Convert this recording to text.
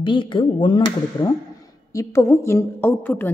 பிக்கு 1 கொடுக்குறோம். இப்போவும் அவுட்புட்.